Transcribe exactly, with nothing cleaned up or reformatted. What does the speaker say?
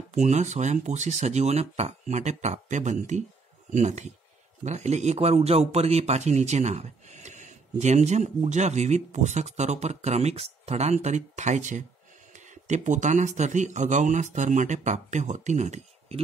પુનઃ સ્વયંપોષી સજીવોને માટે પ્રાપ્ય બનતી નથી, બરાબર? એટલે એકવાર ઉર્જા ઉપર ગઈ, પાછી નીચે ના આવે. જેમ જેમ ઉર્જા વિવિધ પોષક સ્તરો પર ક્રમિક સ્થળાંતરિત થાય છે, તે પોતાના સ્તરથી અગાઉના સ્તર માટે પ્રાપ્ય હોતી નથી. એટલે.